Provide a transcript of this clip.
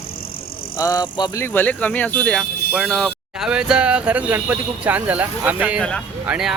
Public भले कमी असू द्या, पण यावेळेचा खरंच गणपती खूप छान झाला. आम्ही आणि.